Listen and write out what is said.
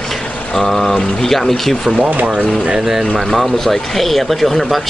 He got me cube from Walmart, and then my mom was like, hey, I bet you $100.